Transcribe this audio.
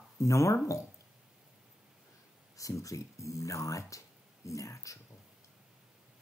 Normal. Simply not natural.